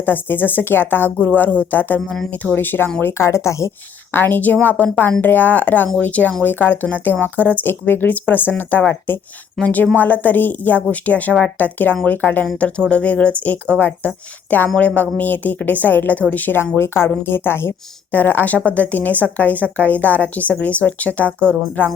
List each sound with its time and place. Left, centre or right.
0.0 s speech: left
3.0 s speech: left
4.1 s speech: left
16.7 s speech: left